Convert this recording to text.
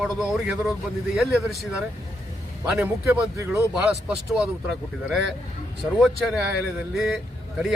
ಮಾಡೋದು, ಅವ್ರಿಗೆ ಹೆದರೋದು ಬಂದಿದೆ. ಎಲ್ಲಿ ಎದುರಿಸಿದ್ದಾರೆ? ಮಾನ್ಯ ಮುಖ್ಯಮಂತ್ರಿಗಳು ಬಹಳ ಸ್ಪಷ್ಟವಾದ ಉತ್ತರ ಕೊಟ್ಟಿದ್ದಾರೆ. ಸರ್ವೋಚ್ಚ ನ್ಯಾಯಾಲಯದಲ್ಲಿ ತಡೆ.